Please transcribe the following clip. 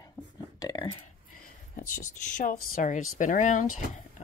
Not there. That's just a shelf. Sorry to spin around.